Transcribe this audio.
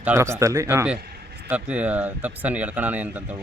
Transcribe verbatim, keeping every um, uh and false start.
ರಭಸದಲ್ಲಿ, ಹಾಂ. ತಪ್ಪಿ ತಪ್ಪಿ ತಪ್ಸನ್ ಎಳ್ಕೊಳಣ ಅಂತಂತ.